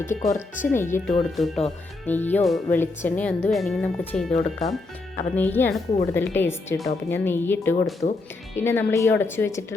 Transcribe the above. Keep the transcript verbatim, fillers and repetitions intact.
കുറച്ച് നെയ്യ് ഇട്ട് കൊടുത്തു കേട്ടോ. നെയ്യോ വെളിച്ചെണ്ണയോ എന്ത് വേണമെങ്കിലും നമുക്ക് ചെയ്ത് കൊടുക്കാം. അപ്പോൾ നെയ്യാണ് കൂടുതൽ ടേസ്റ്റ് കേട്ടോ. അപ്പോൾ ഞാൻ നെയ്യ് ഇട്ട് കൊടുത്തു. പിന്നെ നമ്മൾ ഈ ഉടച്ച് വെച്ചിട്ടുള്ള